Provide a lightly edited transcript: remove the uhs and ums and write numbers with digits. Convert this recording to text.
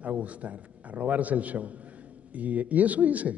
A gustar, a robarse el show. Y eso hice.